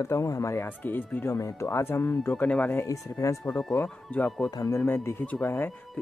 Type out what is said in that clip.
करता हूं हमारे आज के इस वीडियो में। तो आज हम ड्रॉ करने वाले हैं इस रेफरेंस फोटो को जो आपको थंबनेल में दिख ही चुका है। तो।